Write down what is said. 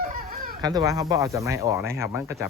คันแต่ว่าเราบ่เอาจับในออกนะครับ มันก็จะ